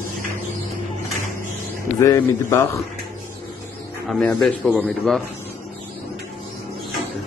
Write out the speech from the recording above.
זה מטבח, המייבש פה במטבח.